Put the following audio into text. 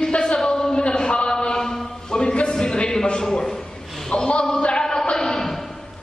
اكتسبه من الحرام ومن كسب غير مشروع. الله تعالى طيب.